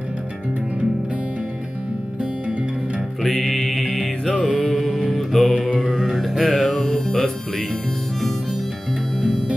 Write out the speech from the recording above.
Please, oh Lord, help us, please.